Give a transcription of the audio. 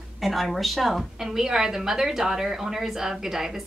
And I'm Rochelle. And we are the mother-daughter owners of Godiva's.